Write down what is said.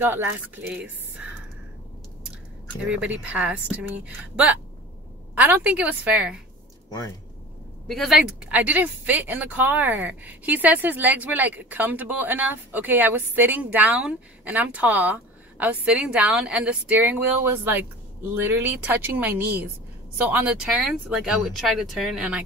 Got last place. Everybody passed me. But I don't think it was fair. Why? Because I didn't fit in the car. He says his legs were like comfortable enough. Okay, I was sitting down and I'm tall. I was sitting down and the steering wheel was like literally touching my knees. So on the turns, like I would try to turn and I